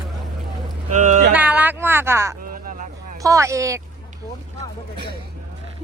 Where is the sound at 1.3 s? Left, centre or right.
Centre.